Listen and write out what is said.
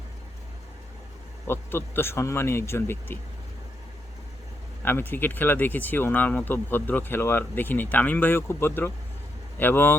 অত্যন্ত সম্মানী একজন ব্যক্তি। আমি ক্রিকেট খেলা দেখেছি, ওনার মতো ভদ্র খেলোয়াড় দেখিনি। তামিম ভাইও খুব ভদ্র এবং।